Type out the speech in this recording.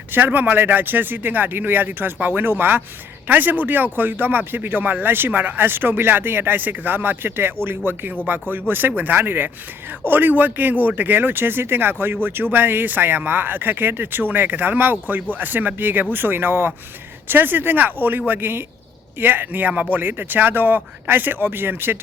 တခြားတစ်ဖက်မှာလည်းဒါ Chelsea အသင်းကဒီနွေရာသီ transfer window မှာတိုက်စစ်မှူးတယောက်ခေါ်ယူသွားမှာဖြစ်ပြီးတော့မှလက်ရှိမှာတော့ Aston Villa အသင်းရဲ့တိုက်စစ်ကစားသမားဖြစ်တဲ့ Ollie Watkins ကိုပါခေါ်ယူဖို့စိတ်ဝင်စားနေတယ်။ Ollie Watkins ကိုတကယ်လို့ Chelsea အသင်းကခေါ်ယူဖို့ကြိုးပမ်းရေးဆိုင်ရာမှာအခက်အခဲတချို့နဲ့ကစားသမားကိုခေါ်ယူဖို့အဆင်မပြေခဲ့ဘူးဆိုရင်တော့ Chelsea အသင်းက Ollie Watkins ရဲ့နေရာမှာပေါ့လေတခြားသောတိုက်စစ် option ဖြစ်